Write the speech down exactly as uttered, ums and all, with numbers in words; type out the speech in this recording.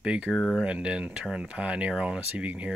Speaker and then turn the Pioneer on and see if you can hear.